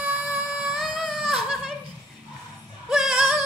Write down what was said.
Will.